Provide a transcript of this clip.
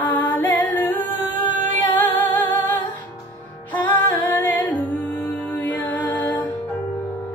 Hallelujah, hallelujah.